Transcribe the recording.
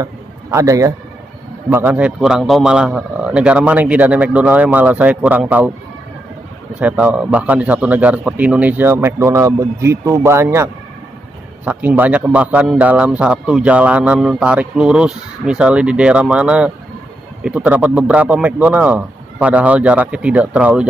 Ada ya. Bahkan saya kurang tahu malah negara mana yang tidak ada McDonald's, malah saya kurang tahu. Saya tahu bahkan di satu negara seperti Indonesia McDonald begitu banyak. Saking banyak bahkan dalam satu jalanan tarik lurus misalnya di daerah mana itu terdapat beberapa McDonald, padahal jaraknya tidak terlalu jauh.